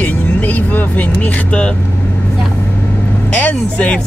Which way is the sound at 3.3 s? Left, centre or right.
Left.